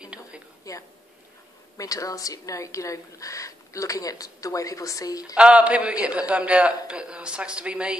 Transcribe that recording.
Mental people. Yeah. Mental illness, you know, looking at the way people see. Oh, people get a bit bummed out, but oh, sucks to be me.